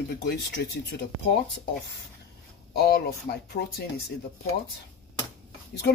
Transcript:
Be going straight into the pot of all of my protein is in the pot. It's going